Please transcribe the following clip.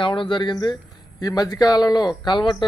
అవడం జరిగింది. ఈ మధ్యకాలంలో కల్వర్ట్.